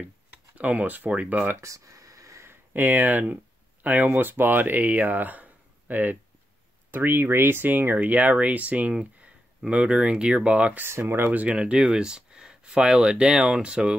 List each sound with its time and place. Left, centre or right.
0.6 s speech: right
1.6 s a sound: right
2.7 s speech: right
10.8 s speech: right
11.4 s speech: centre